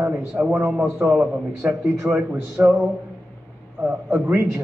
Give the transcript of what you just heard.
I won almost all of them, except Detroit was so egregious.